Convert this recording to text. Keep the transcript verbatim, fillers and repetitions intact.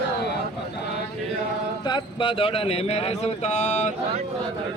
ತತ್ವದೊಡನೆ ಮೆರೆಸುತ್ತ.